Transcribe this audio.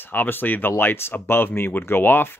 Obviously, the lights above me would go off.